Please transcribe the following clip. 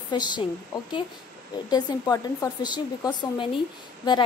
Fishing. Okay, it is important for fishing because so many varieties.